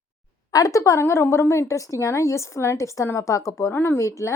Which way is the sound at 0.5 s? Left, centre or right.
Left.